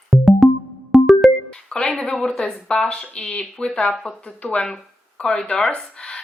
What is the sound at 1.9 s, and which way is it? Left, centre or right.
Speech, centre.